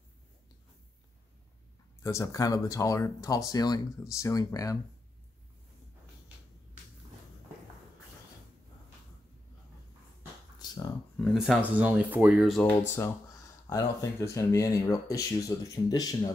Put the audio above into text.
Does have kind of the tall ceiling, the ceiling fan. So, I mean, this house is only 4 years old, so I don't think there's going to be any real issues with the condition of